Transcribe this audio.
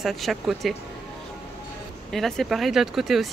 Ça de chaque côté. Et là c'est pareil de l'autre côté aussi.